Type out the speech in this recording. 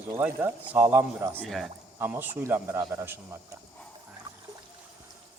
Olay da sağlamdır aslında. Yani. Ama suyla beraber aşınmakta.